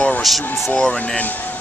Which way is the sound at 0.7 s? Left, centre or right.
Left.